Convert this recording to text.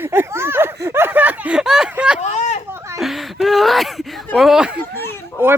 โอ้ยโอ้ยโอ้ย.